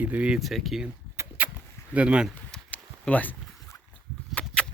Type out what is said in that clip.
Дивіться, який він. Іди до мене. Вилазь.